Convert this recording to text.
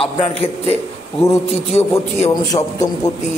আপনার ক্ষেত্রে গুরু তৃতীয় পতি এবং সপ্তম পতি।